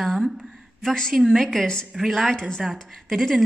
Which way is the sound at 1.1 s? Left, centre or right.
Centre.